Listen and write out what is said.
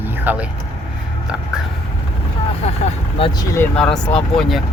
Їхали. Так. На чилі, на розслабоні.